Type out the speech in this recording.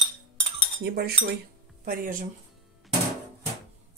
Небольшой порежем.